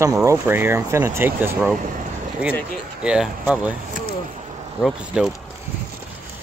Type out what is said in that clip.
Some rope right here. I'm finna take this rope. Take it? Yeah, probably. Rope is dope.